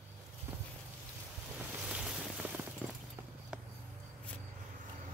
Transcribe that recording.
(no speech)